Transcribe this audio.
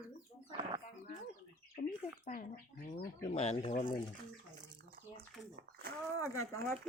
ก็มีแต่ปลาเนาะ คือหมานเถอะว่ามื้อนี้ โอ้ ได้จังว่า